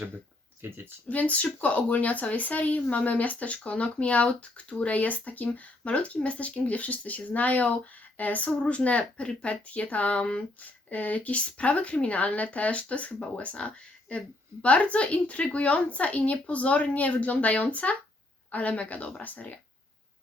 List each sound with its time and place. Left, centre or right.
0.6 s speech: right
1.0 s a woman's voice: left